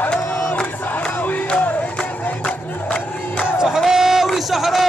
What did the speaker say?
صحراوي صحراوي.